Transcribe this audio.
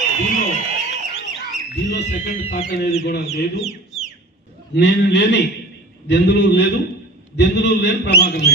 దీనిలో second thought అనేది కూడా లేదు. నేను లేని దెందులూరు లేదు, దెందులూరు లేని ప్రభాకర్ లేదు.